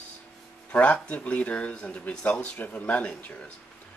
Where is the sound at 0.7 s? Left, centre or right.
Left.